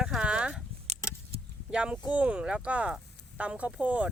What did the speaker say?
นะคะ ยำกุ้งแล้วก็ตำข้าวโพด